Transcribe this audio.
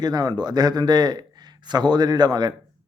കണ്ടു. അദ്ദേഹത്തിന്റെ സഹോദരിയുടെ മകൻ.